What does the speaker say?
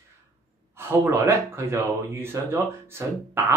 後來咧，佢就遇上咗想打。